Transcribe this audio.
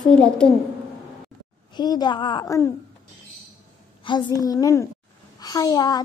حافلة، حذاء، حزين، حياة.